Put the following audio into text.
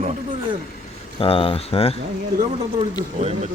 ആ. കിലോമീറ്റർ എത്ര ഓടിച്ചു?